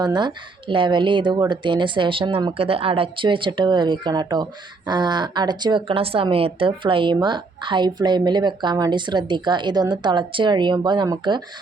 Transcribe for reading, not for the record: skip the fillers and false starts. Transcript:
ഒന്ന് ലെവൽ ചെയ്ത് കൊടുത്തതിന് ശേഷം നമുക്കിത് അടച്ചു വെച്ചിട്ട് വേവിക്കണം കേട്ടോ. അടച്ചു വെക്കണ സമയത്ത് ഫ്ലെയിം ഹൈ ഫ്ലെയിമിൽ വെക്കാൻ വേണ്ടി ശ്രദ്ധിക്കുക. ഇതൊന്ന് തിളച്ച് കഴിയുമ്പോൾ നമുക്ക്